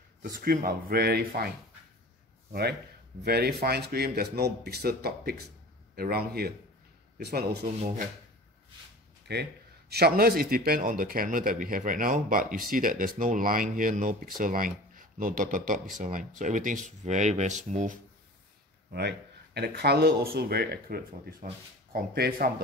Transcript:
The screen are very fine. All right, very fine screen. There's no pixel top picks around here. This one also no have. Okay, sharpness is depend on the camera that we have right now, but you see that there's no line here, no pixel line, no dot dot dot pixel line. So everything's very, very smooth. All right, and the color also very accurate for this one. Compare some of the